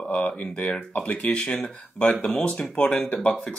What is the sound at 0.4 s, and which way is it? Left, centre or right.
Speech, left.